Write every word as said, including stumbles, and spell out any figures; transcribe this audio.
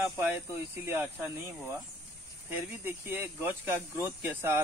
पाए तो इसीलिए अच्छा नहीं हुआ। फिर भी देखिए गछ का ग्रोथ कैसा।